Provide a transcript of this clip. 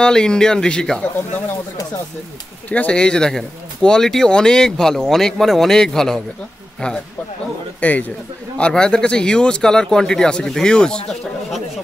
Indian Rishika, ঠিক আছে। এই যে দেখেন কোয়ালিটি অনেক ভালো, অনেক মানে অনেক ভালো হবে। হ্যাঁ এই যে, আর ভাইদের কাছে huge colour quantity আছে কিন্তু, হিউজ।